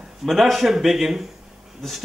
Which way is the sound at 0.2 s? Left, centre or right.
Centre.